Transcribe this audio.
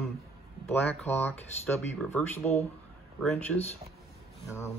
Blackhawk stubby reversible wrenches.